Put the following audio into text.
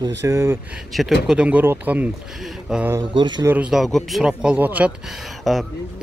Себеби чет өлкөдөн көрүп аткан көрүүчүлөрүбүз дагы көп сурап калып атышат.